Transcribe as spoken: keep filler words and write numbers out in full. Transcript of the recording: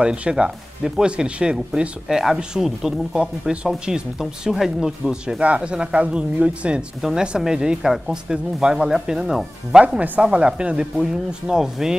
Para ele chegar. Depois que ele chega, o preço é absurdo, todo mundo coloca um preço altíssimo. Então, se o Redmi Note doze chegar, vai ser na casa dos mil e oitocentos. Então, nessa média aí, cara, com certeza não vai valer a pena não. Vai começar a valer a pena depois de uns noventa.